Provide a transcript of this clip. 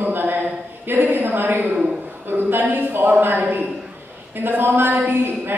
தானே, எதுக்கு இந்த மாதிரி ஒரு தனி ஃபார்மாலிட்டி? இந்த ஃபார்மாலிட்டி.